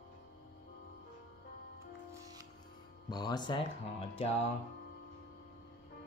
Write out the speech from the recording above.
Bỏ xác họ cho.